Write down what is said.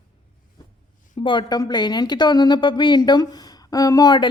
Bottom plain. എനിക്ക് തോന്നുന്നു ഇപ്പോൾ വീണ്ടും മോഡൽ.